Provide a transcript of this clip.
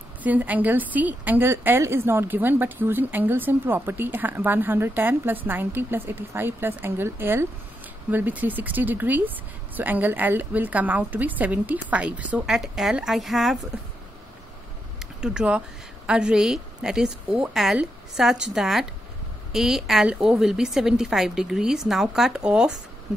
Since angle C, angle L is not given, but using angle sum property, 110 plus 90 plus 85 plus angle L will be 360 degrees. So angle L will come out to be 75. So at L I have to draw a ray, that is OL, such that ALO will be 75 degrees. Now cut off